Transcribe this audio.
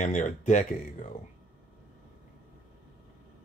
Near a decade ago.